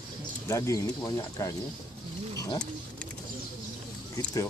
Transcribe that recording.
Daging ni kebanyakan ni, ha? Kita.